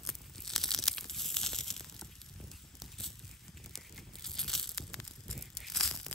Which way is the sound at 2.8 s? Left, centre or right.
Centre.